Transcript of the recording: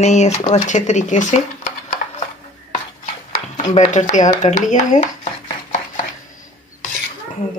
नहीं, इसको अच्छे तरीके से बैटर तैयार कर लिया है।